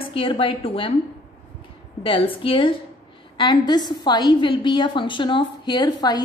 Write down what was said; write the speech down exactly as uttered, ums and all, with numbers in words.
Square by two m del square, and this phi will be a function of, here phi.